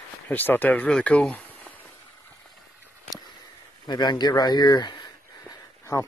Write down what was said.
I just thought that was really cool. Maybe I can get right here. I'll